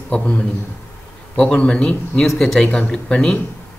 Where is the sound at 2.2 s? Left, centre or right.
Centre.